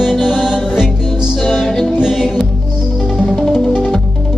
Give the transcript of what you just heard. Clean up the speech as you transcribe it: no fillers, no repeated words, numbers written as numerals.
When I think of certain things.